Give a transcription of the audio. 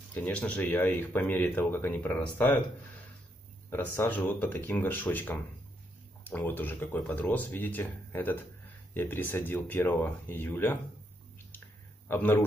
Конечно же, я их по мере того, как они прорастают, рассаживаю вот по таким горшочкам. Вот уже какой подрос, видите, этот я пересадил 1 июля. Обнаружил.